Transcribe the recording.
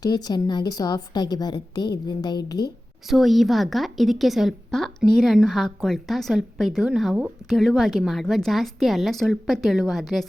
ಚೆನ್ನಾಗಿ ಸಾಫ್ಟಾಗಿ ಬರುತ್ತೆ ಇದರಿಂದ ಇಡ್ಲಿ. ಸೊ ಇವಾಗ ಇದಕ್ಕೆ ಸ್ವಲ್ಪ ನೀರನ್ನು ಹಾಕ್ಕೊಳ್ತಾ ಸ್ವಲ್ಪ ಇದು ನಾವು ತೆಳುವಾಗಿ ಮಾಡುವ, ಜಾಸ್ತಿ ಅಲ್ಲ, ಸ್ವಲ್ಪ ತೆಳುವಾದರೆ.